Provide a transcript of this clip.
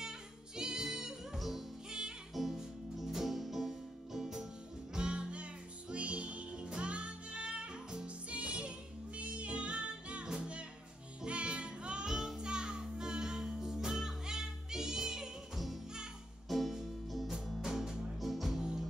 As you can. Mother, sweet mother, sing me another, and hold tight my small heavy head.